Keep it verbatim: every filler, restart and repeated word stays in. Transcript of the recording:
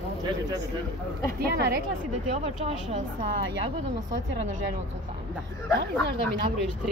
Čekaj, čekaj, čekaj. Tijana, rekla si da te ova čaša sa jagodom asocira na ženu od sultana. Da. Da li znaš da mi nabrojiš tri?